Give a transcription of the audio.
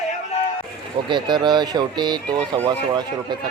Okay, तर शेवटी तो 1625 रुपयाचा.